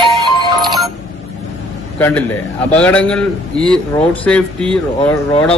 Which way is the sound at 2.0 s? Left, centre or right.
Centre.